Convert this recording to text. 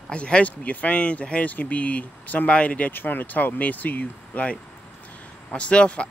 I said haters can be your fans, and haters can be somebody that's trying to talk mess to you. Like myself,